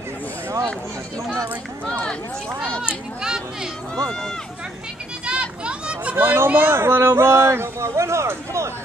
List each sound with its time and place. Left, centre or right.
3.2 s speech: centre
5.2 s children playing: centre
6.1 s speech: right
6.7 s speech: right